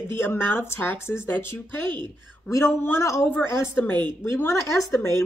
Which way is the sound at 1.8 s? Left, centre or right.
Right.